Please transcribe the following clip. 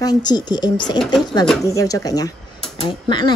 Các anh chị thì em sẽ test và gửi video cho cả nhà. Đấy, mã này.